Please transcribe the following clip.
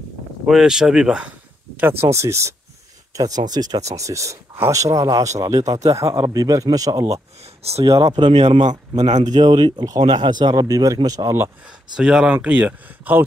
ويا الشبيبة، 406 406 406، 10 على 10، l'état تاعها ربي يبارك ما شاء الله. السيارة première main من عند قاوري الخونا حسن، ربي يبارك ما شاء الله، سيارة نقية.